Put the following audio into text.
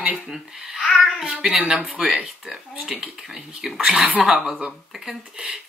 Nächten. Ich bin in der Früh echt stinkig, wenn ich nicht genug geschlafen habe. Also, da könnt